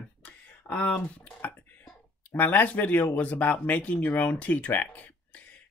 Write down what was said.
My last video was about making your own T-track.